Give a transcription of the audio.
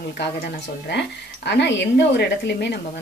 உங்களுக்காக தான் நான் சொல்கிறேன். ஆனால் எந்த ஒரு இடத்துலையுமே நம்ம